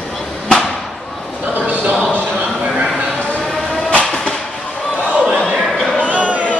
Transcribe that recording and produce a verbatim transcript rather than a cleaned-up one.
Another solid shot by Roundhouse. Oh, and there goes the wheel.